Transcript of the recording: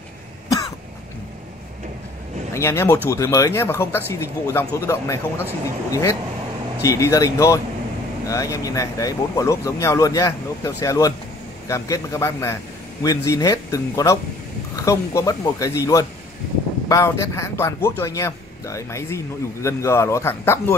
Anh em nhé, một chủ thời mới nhé, và không taxi dịch vụ, dòng số tự động này không có taxi dịch vụ gì hết, chỉ đi gia đình thôi. Đấy, anh em nhìn này, đấy, bốn quả lốp giống nhau luôn nhé, lốp theo xe luôn. Cam kết với các bác là nguyên zin hết từng con ốc, không có mất một cái gì luôn. Bao test hãng toàn quốc cho anh em. Đấy, máy zin nó đủ gần g nó thẳng tắp luôn.